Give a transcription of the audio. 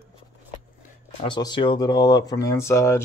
I also sealed it all up from the inside.